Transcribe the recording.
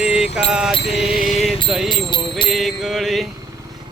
प्रत्येकाचे दैव वेगळे.